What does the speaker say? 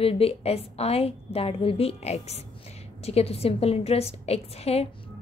Will be SI, that will be X. ठीक है, तो simple interest x है।